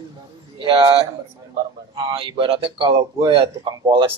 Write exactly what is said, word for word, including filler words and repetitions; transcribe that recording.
Baru di Ya, aransemen bareng-bareng. Bareng-bareng. Uh, ibaratnya kalau gue ya tukang poles.